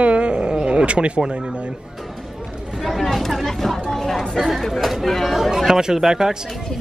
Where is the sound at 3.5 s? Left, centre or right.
Centre.